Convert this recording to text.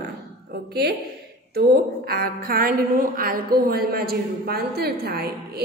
Okay, તો આ ખાંડનું આલ્કોહોલમાં જે રૂપાંતર થાય.